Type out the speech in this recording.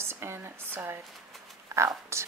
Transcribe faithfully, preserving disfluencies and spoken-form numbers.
Inside out.